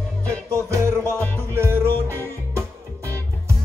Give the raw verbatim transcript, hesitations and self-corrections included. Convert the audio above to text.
Και το δέρμα του λερώνει.